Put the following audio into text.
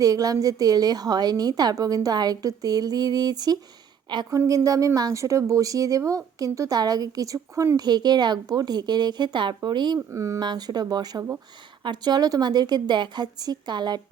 দেখলাম যে তেলে হয়নি, তারপর কিন্তু আরেকটু তেল দিয়ে দিয়েছি। এখন কিন্তু আমি মাংসটা বসিয়ে দেব, কিন্তু তার আগে কিছুক্ষণ ঢেকে রাখবো, ঢেকে রেখে তারপরেই মাংসটা বসাবো। আর চলো তোমাদেরকে দেখাচ্ছি কালারটা।